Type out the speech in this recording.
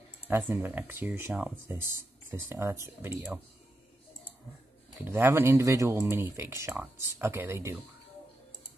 That's an exterior shot. What's this? What's this? Oh, that's video. Okay, do they have an individual minifig shots? Okay, they do.